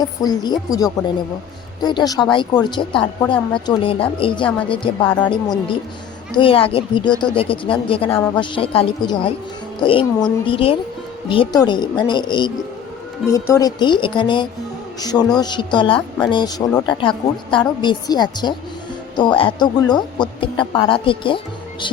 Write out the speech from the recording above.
ফুল দিয়ে পুজো করে নেব। তো এটা সবাই করছে। তারপরে আমরা চলে এলাম এই যে আমাদের যে বারোয়ারি মন্দির, তো এর আগের ভিডিওতেও দেখেছিলাম যেখানে অমাবস্যায় কালী পুজো হয়। তো এই মন্দিরের ভেতরে, মানে এই ভেতরেতেই এখানে 16 শীতলা, মানে 16টা ঠাকুর, তারও বেশি আছে। তো এতগুলো প্রত্যেকটা পাড়া থেকে।